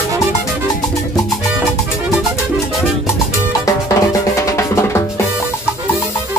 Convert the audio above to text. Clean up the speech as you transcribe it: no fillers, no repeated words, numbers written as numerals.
(no speech)